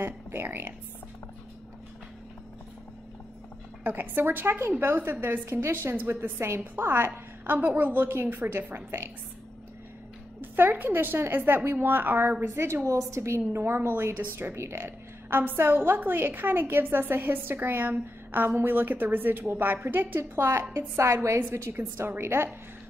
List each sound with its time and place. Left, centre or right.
0.0 s speech: right
3.8 s a woman's voice: right
7.4 s a woman's voice: right
10.4 s a woman's voice: right
14.3 s a woman's voice: right
15.2 s a woman's voice: right